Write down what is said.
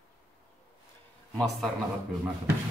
Mastarına bakıyorum arkadaşlar.